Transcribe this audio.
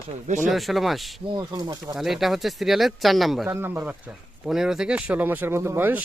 15-16 মাস। 15-16 মাসের। তাহলে এটা হচ্ছে সিরিয়ালের 4 নাম্বার। 4 নাম্বার বাচ্চা। 15 থেকে 16 মাসের মতো বয়স।